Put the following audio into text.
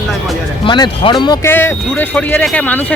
মানে ধর্মকে দূরে সরিয়ে রেখে মানুষের।